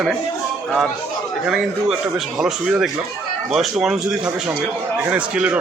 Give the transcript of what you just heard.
আর এখানে কিন্তু একটা বেশ ভালো সুবিধা দেখলাম, বয়স্ক মানুষ যদি থাকে সঙ্গে, এখানে এসকেলেটর।